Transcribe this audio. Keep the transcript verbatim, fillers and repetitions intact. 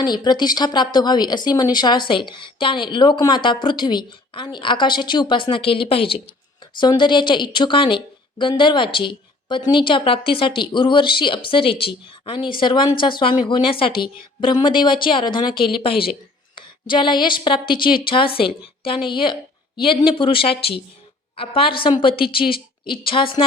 आणि प्रतिष्ठा प्राप्त व्हावी अशी मनीषा असेल त्याने लोकमाता पृथ्वी आणि आकाशाची उपासना केली पाहिजे. सौंदर्याच्या इच्छुकाने गंधर्वाची, पत्नीच्या प्राप्तीसाठी उर्वशी अप्सरेची आणि सर्वांचा स्वामी होण्यासाठी ब्रह्मदेवाची आराधना केली पाहिजे. ज्याला यश प्राप्तीची इच्छा असेल त्याने य यज्ञपुरुषाची, अपार संपत्तीची इच्छा असणाऱ्या.